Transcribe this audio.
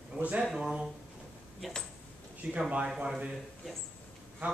And was that normal? Yes. She come by quite a bit? Yes. How